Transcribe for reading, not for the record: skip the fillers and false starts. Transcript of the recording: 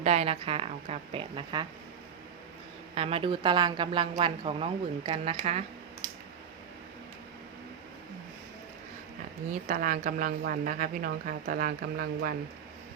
ได้นะคะ เอา98นะคะ มาดูตารางกำลังวันของน้องหวึงกันนะคะ อันนี้ตารางกำลังวันนะคะ พี่น้องคะตารางกำลังวัน